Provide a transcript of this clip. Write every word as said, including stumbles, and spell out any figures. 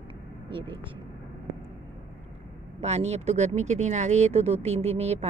ये देखिए पानी, अब तो गर्मी के दिन आ गई है तो दो तीन दिन में ये पानी।